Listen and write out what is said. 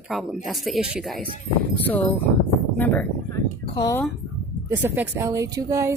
Problem. That's the issue, guys. So remember, call. This affects LA too, guys.